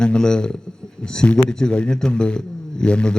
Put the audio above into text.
ഞങ്ങൾ സ്വീകരിച്ചു കഴിഞ്ഞിട്ടുണ്ട് എന്നത്.